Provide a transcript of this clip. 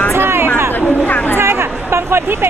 ใช่ค่ะ ใช่ค่ะ บางคนที่เป็น